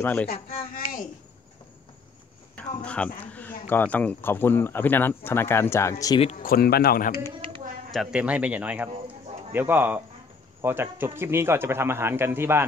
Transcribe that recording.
มากเลย ตากผ้าให้ ครับ ก็ต้องขอบคุณอภินันทนาการจากชีวิตคนบ้านนอกนะครับ จัดเต็มให้เป็นอย่างน้อยครับ เดี๋ยวก็ พอจากจบคลิปนี้ก็จะไปทำอาหารกันที่บ้าน